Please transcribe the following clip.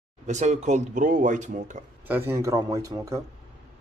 بسوي cold brew white mocha، 30 جرام white mocha.